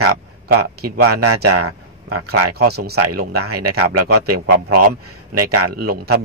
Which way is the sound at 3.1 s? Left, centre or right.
Right.